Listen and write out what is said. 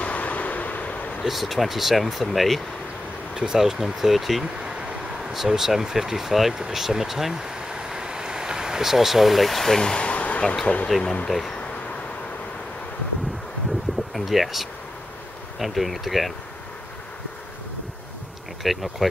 It's the 27th of May, 2013. It's 07:55 British Summertime. It's also late spring bank holiday Monday. And yes, I'm doing it again. Okay, not quite.